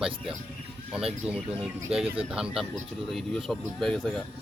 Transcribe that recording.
বাঁচতাম। অনেক জমি টমি ডুবে গেছে, ধান টান করছিল, এদিকে সব ডুবে গেছে গা।